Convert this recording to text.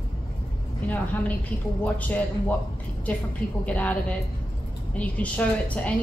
You know, how many people watch it and what different people get out of it. And you can show it to any.